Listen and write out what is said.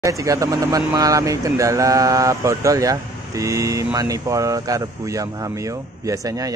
Jika teman-teman mengalami kendala bodol ya di manifold karbu Yamaha Mio, biasanya.